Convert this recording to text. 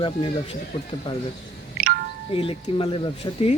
আপনি এই ব্যবসাটি করতে পারবেন। এই ইলেকট্রিক মালের ব্যবসাটি।